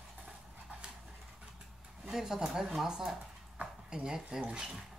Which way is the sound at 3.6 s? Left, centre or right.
Centre.